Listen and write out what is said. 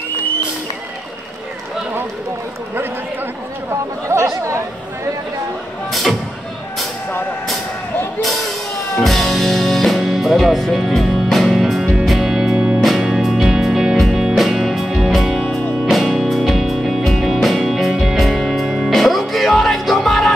Pre vás všetkých. Ruky hore, kto má.